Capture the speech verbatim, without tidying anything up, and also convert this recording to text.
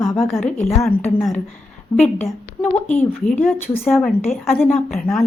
బాబాగారు ఇలా అంటున్నారు, బిడ్డ, నువ్వు ఈ వీడియో చూసావంటే అది నా ప్రణాళిక.